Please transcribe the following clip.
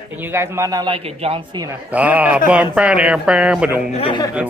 And you guys might not like it, John Cena. Ah, bum, bum, bum, bum, ba, dum, dum, dum.